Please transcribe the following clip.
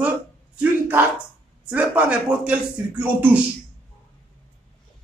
Que sur une carte, ce n'est pas n'importe quel circuit on touche.